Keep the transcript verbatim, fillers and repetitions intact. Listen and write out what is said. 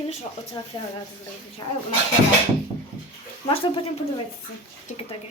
Ну що, оця фіолетова, звичайно, вона фіолетова. Можете потім подивитися. Тільки таке.